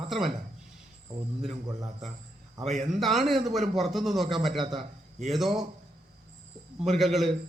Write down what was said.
മാത്രമല്ല, ഒന്നിനും കൊള്ളാത്ത, അവ എന്താണ് എന്ന് പോലും പുറത്തുനിന്ന് നോക്കാൻ പറ്റാത്ത ഏതോ മൃഗങ്ങൾ.